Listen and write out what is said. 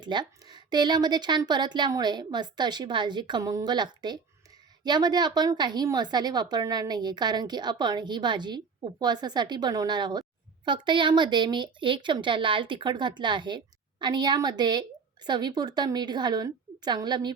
तेलामध्ये छान परतल्यामुळे मस्त अशी भाजी खमंग लागते. यामध्ये आपण काही मसाले वापरणार नाही आहे, कारण की आपण ही भाजी उपवासासाठी बनवणार आहोत. फक्त यामध्ये मी 1 चमचा लाल तिखट घातला आहे आणि यामध्ये चवीपुरतं मीठ घालून चांगलं मी.